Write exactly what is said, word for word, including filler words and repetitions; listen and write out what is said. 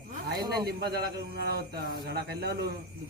आहे नाही, लिंबा झाडाखाली उन्हाळा होता, झाडाखाली आलो.